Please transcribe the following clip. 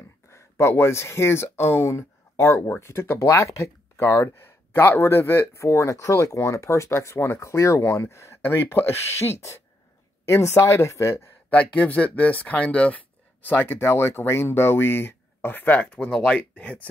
But was his own artwork. He took the black pickguard, got rid of it for an acrylic one, a Perspex one, a clear one, and then he put a sheet inside of it that gives it this kind of psychedelic, rainbowy effect when the light hits.